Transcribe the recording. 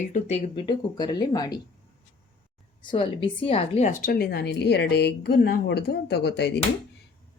ಎಲ್ಟು ತೆಗೆದುಬಿಟ್ಟು ಕುಕ್ಕರಲ್ಲಿ ಮಾಡಿ. ಸೊ ಅಲ್ಲಿ ಬಿಸಿ ಆಗಲಿ, ಅಷ್ಟರಲ್ಲಿ ನಾನಿಲ್ಲಿ 2 ಎಗ್ಗನ್ನು ಹೊಡೆದು ತಗೋತಾ ಇದ್ದೀನಿ.